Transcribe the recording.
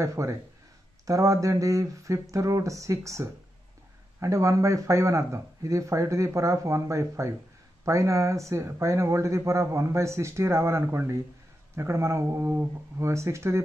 4. తర్వాత ఏంటి? Fifth root six అంటే 1/5 అని అర్థం. ఇది 5 to the power of 1/5. పైన whole to the power of 1/60 రావాలనుకోండి, ఇక్కడ మనం 6 to the